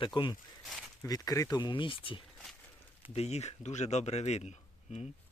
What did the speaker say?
Такому відкритому місці, де їх дуже добре видно. Ну.